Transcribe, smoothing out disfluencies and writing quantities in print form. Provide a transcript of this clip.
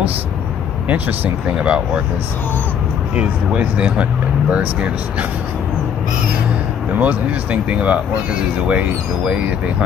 Most interesting thing about orcas is the way they hunt. Birds scared the The most interesting thing about orcas is the way that they hunt.